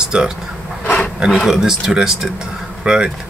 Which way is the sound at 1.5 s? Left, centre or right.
Centre.